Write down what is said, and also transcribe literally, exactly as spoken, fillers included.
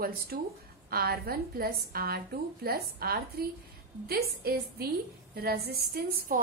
Equals to R one plus R two plus R three. This is the resistance for.